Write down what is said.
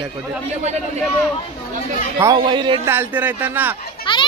हाँ, वही रेट डालते रहता ना. अरे.